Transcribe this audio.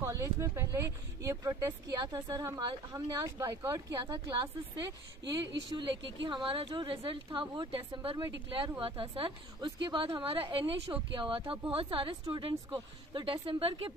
College में पहले ये प्रोटेस्ट किया था सर। हमने आज बाइकआउट किया था क्लासेस से ये इशू लेके कि हमारा जो रिजल्ट था वो दिसंबर में डिक्लेयर हुआ था सर। उसके बाद हमारा NA show किया हुआ था बहुत सारे स्टूडेंट्स को, तो दिसंबर के